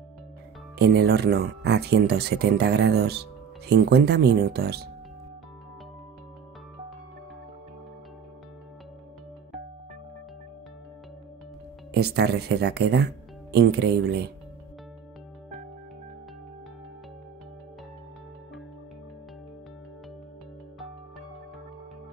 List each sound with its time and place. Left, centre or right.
0.7 s speech: right
11.9 s speech: right